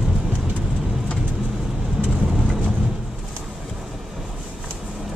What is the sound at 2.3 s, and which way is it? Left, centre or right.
Vehicle, centre.